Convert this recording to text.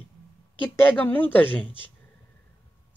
que pega muita gente.